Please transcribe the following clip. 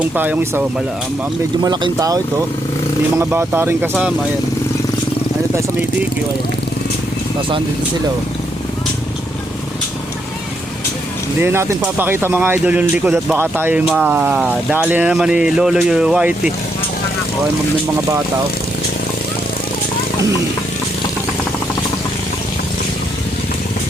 Tayong isa, oh, medyo malaking tao ito. May mga bata rin kasama, ayan. Ano tayo sa may DQ, ayan. Tapos andito sila, oh. Hindi natin papakita mga idol yung likod at baka tayo madali na naman ni Lolo Whitey. O, yung mga bata, oh.